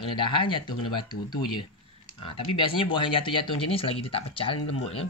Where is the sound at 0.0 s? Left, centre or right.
Centre.